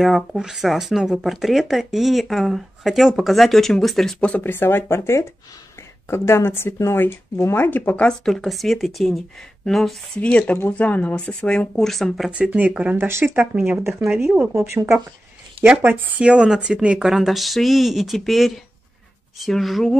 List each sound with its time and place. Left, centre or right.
0.0 s speech: centre
4.4 s speech: left
7.5 s speech: left
8.3 s speech: centre
10.1 s speech: left
11.8 s speech: centre
12.3 s speech: right
12.9 s speech: right
14.0 s speech: centre
14.5 s speech: right
15.8 s speech: right
16.2 s speech: centre
17.0 s speech: centre